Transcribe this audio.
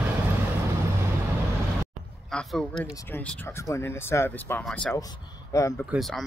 I feel really strange trucks going in the service by myself because I'm